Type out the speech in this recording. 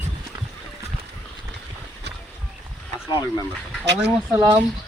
আসসালামু আলাইকুম মেম্বার। ওয়ালাইকুম আসসালাম।